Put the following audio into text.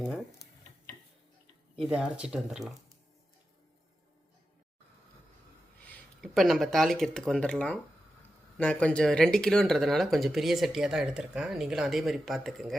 இதை அரைச்சிட்டு வந்துடலாம். இப்போ நம்ம தாளிக்கிறதுக்கு வந்துடலாம். நான் கொஞ்சம் 2 கிலோன்றதுனால கொஞ்சம் பெரிய சட்டியாக தான் எடுத்திருக்கேன். நீங்களும் அதே மாதிரி பார்த்துக்குங்க.